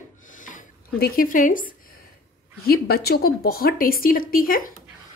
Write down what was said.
देखिए फ्रेंड्स, ये बच्चों को बहुत टेस्टी लगती है।